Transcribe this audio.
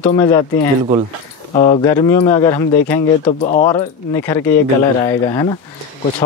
में जाती हैं। बिल्कुल। और गर्मियों में अगर हम देखेंगे तो और निखर के ये कलर आएगा, है ना। कुछ।